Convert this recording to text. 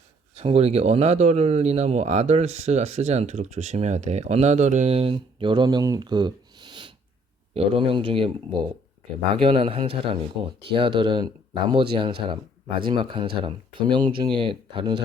참고로 이게 another이나 뭐 others 쓰지 않도록 조심해야 돼. another는 여러 명 중에 뭐 이렇게 막연한 한 사람이고 the other는 나머지 한 사람, 마지막 한 사람, 두 명 중에 다른 사람.